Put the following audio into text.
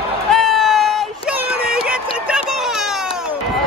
Hey, Shorty gets a double!